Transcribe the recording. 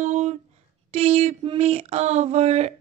Tip me over.